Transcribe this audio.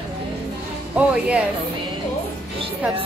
Oh yes.